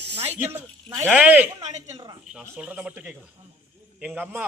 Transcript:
நாய் தின்னு நாய் ஏய்! நானே தின்றான். நான் சொல்றதை மட்டும் கேட்கணும். எங்க அம்மா.